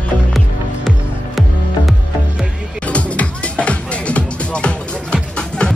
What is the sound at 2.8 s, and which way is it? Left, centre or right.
Music, left.